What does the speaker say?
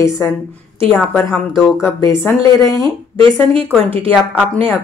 बेसन। तो यहाँ पर हम 2 कप बेसन ले रहे हैं। बेसन की क्वांटिटी आप अपने।